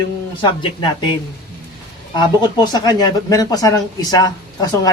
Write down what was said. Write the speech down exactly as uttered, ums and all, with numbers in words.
Yung subject natin. Ah, bukod po sa kanya, meron pa sanang isa, kaso nga.